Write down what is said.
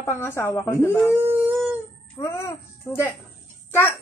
Pangasawa ko, diba? Hindi.